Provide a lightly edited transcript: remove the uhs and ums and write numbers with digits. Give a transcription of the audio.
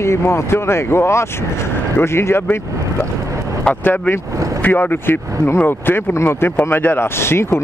Manter o negócio. Hoje em dia é até bem pior do que no meu tempo. No meu tempo a média era 5,